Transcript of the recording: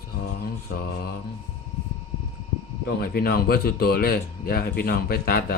22 ลงให้พี่น้องเบิดสุดตัวเลย เดี๋ยวให้พี่น้องไปตัดเอา